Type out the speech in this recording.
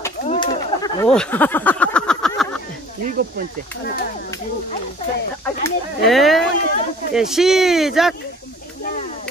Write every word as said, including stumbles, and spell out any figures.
오. 일곱 번째. 예. 예, 시작.